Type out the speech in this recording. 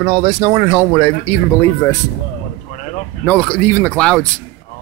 And all this, no one at home would even believe this. What, a tornado? No, even the clouds.